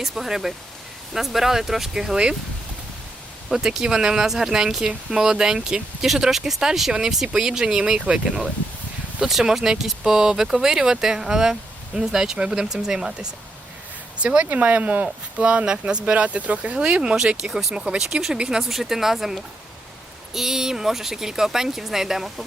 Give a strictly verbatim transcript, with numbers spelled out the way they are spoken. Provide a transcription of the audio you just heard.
Ліс по гриби. Назбирали трошки глив. Отакі вони у нас гарненькі, молоденькі. Ті, що трошки старші, вони всі поїджені, і ми їх викинули. Тут ще можна якісь повиковирювати, але не знаю, чи ми будемо цим займатися. Сьогодні маємо в планах назбирати трохи глив, може, якихось моховичків, щоб їх насушити на зиму. І може, ще кілька опеньків знайдемо.